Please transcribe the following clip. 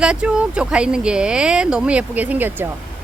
가 쭉쭉 가 있는 게 너무 예쁘게 생겼죠.